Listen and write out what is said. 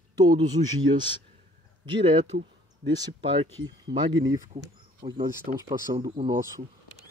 Todos os dias, direto desse parque magnífico, onde nós estamos passando o nosso